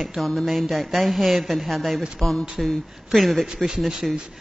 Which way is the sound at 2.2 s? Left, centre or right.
Left.